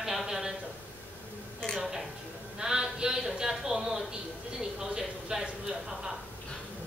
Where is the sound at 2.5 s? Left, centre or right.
Centre.